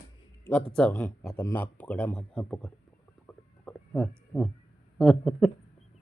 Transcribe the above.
आता चाव. हां, आता नाक पकडा माझं. हां, पकड पकड पकड पकड. हां हां.